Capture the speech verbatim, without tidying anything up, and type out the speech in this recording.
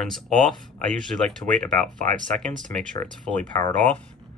Turns off. I usually like to wait about five seconds to make sure it's fully powered off.